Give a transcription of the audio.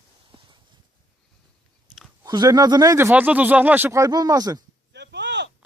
Kuzenin adı neydi? Fazla da uzaklaşıp kaybolmasın. Sefa!